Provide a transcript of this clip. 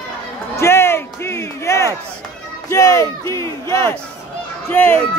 JDX! JDX! JDX!